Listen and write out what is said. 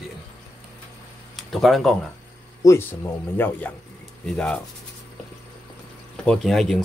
就佮咱讲啦，为什么我们要养鱼？你知道？我今仔已经。